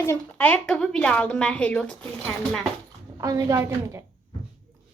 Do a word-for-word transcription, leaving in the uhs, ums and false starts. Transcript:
Ayakkabı bile aldım ben Hello Kitty'li kendime. Onu gördüm de.